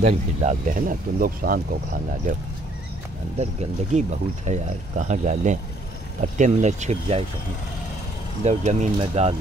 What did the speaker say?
अंदर भी डाल दे है ना, तुम लोग शाम को खाना दो। अंदर गंदगी बहुत है यार, कहाँ डालें, पत्ते में न छिप जाए कहीं। लो जमीन में डाल।